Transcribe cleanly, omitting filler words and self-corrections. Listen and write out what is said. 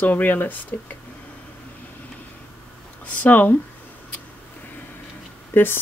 So realistic. So this